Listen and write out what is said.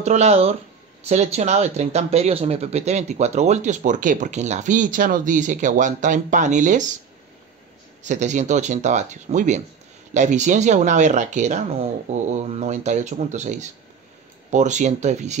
Controlador seleccionado de 30 amperios MPPT 24 voltios. ¿Por qué? Porque en la ficha nos dice que aguanta en paneles 780 vatios. Muy bien. La eficiencia es una berraquera, no, 98.6% de eficiencia.